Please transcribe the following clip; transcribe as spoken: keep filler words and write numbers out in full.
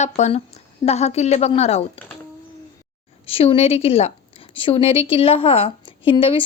आपण दहा किल्ले बघणार आहोत. शिवनेरी किल्ला. शिवनेरी किल्ला हा हिंदवी.